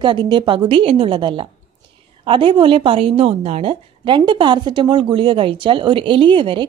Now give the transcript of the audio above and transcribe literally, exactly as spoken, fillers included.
അതിൻ്റെ പകുതി എന്നുള്ളതല്ല. അതേപോലെ പറയുന്ന ഒന്നാണ് രണ്ട് പാരസെറ്റമോൾ ഗുളിക കഴിച്ചാൽ ഒരു എലിയെ വരെ.